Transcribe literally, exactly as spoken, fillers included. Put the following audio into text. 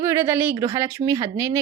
ವಿಡಿಯೋದಲ್ಲಿ ಗೃಹಲಕ್ಷ್ಮಿ ಹದಿನೈದನೇ.